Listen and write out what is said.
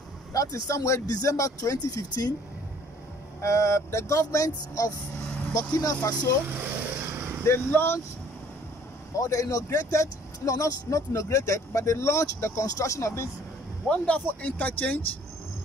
That is somewhere December 2015. The government of Burkina Faso, they launched or they inaugurated, no, not inaugurated, but they launched the construction of this wonderful interchange.